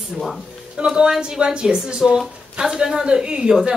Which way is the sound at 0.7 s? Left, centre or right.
Centre.